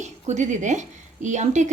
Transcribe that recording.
ಕುದಿದಿದೆ. ಈ ಅಮಟೆ.